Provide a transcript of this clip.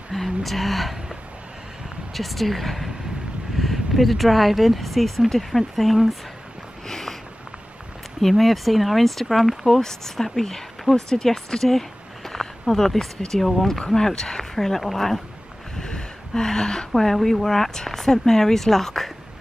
And just do a bit of driving, see some different things. You may have seen our Instagram posts that we posted yesterday, although this video won't come out for a little while, where we were at St Mary's Loch.